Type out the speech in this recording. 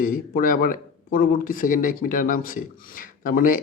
পরে আবার পরবর্তী সেকেন্ডে 1 মিটার নামছে। তার মানে।